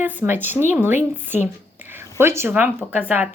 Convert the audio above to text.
Смачні млинці. Хочу вам показати.